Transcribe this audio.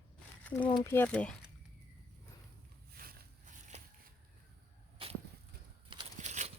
ร่วงเพียบเลย